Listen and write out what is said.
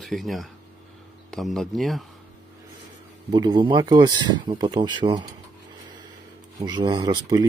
Фигня там на дне. Буду вымакивать, но потом все уже распылить.